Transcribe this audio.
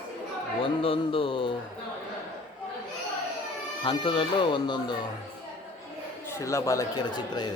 ಒಂದೊಂದು ಹಂತದಲ್ಲೂ ಒಂದೊಂದು ಶಿಲಾಬಾಲಕಿಯರ ಚಿತ್ರ ಇದೆ.